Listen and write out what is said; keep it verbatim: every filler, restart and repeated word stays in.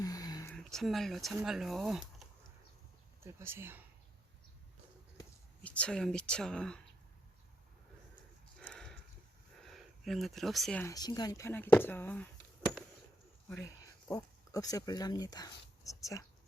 음, 참말로 참말로 들 보세요. 미쳐요 미쳐. 이런 것들 없어야 신간이 편하겠죠. 올해 꼭 없애볼랍니다. 진짜.